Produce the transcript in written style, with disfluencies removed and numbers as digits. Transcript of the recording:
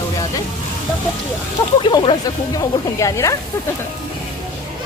우리 아들? 떡볶이요. 떡볶이 먹으러 왔어요. 고기 먹으러 온 게 아니라?